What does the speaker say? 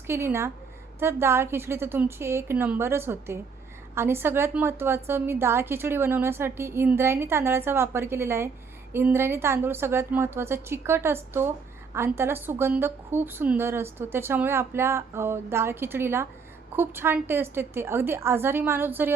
केली ना तर डाळ खिचडी तर तुमची एक नंबरच होते. आणि सगळ्यात महत्त्वाचं, मी डाळ खिचडी बनवण्यासाठी इंद्रायणी तांदळाचा वापर केलेला आहे. इंद्रायणी तांदूळ सगळ्यात महत्त्वाचा चिकट असतो आणि त्याला सुगंध खूप सुंदर असतो, त्याच्यामुळे आपल्या डाळ खिचडीला खूप छान टेस्ट येते. अगदी आजारी माणूस जरी